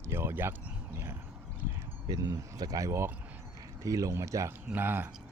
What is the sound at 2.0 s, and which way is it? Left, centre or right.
Speech, right.